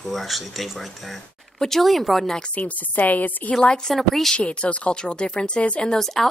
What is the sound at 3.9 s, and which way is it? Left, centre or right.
Speech, centre.